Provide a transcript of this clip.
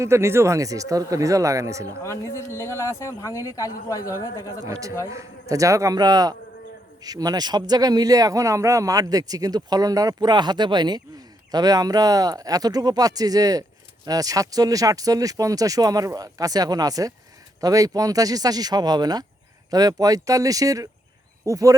তুই তো নিজেও ভাঙেছিস, তোর তো নিজেও লাগানো ছিল। আমার নিজের লেগা লাগাছে, ভাঙিনি, কালকে কুড়াইতে হবে, দেখা যাক কত হয়। তা যাই হোক, আমরা মানে সব জায়গায় মিলে এখন আমরা মাঠ দেখছি, কিন্তু ফলনটা পুরো হাতে পাইনি। তবে আমরা এতটুকু পাচ্ছি যে 47, 48, 50ও আমার কাছে এখন আছে। তবে এই 50-এর চাষি সব হবে না, তবে 45-এর উপরে।